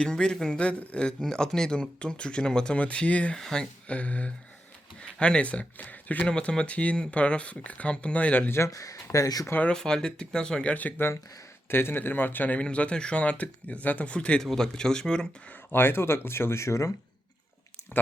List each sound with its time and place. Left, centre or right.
0.0 s speech: centre
3.3 s speech: centre
3.9 s speech: left
6.2 s speech: left
8.4 s speech: left
9.6 s speech: centre
10.7 s speech: left
11.7 s a man's voice: left
12.5 s speech: left
14.4 s speech: centre
15.7 s speech: left